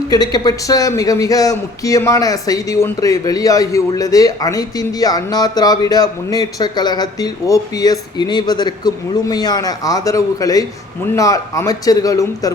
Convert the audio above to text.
கிடைக்கப்பெற்ற மிக மிக முக்கியமான செய்தி ஒன்று வெளியாகி உள்ளது. அனைத்திந்திய அண்ணா திராவிட முன்னேற்ற கழகத்தில் OPS இணைவதற்கு முழுமையான ஆதரவுகளை முன்னாள் அமைச்சர்களும்.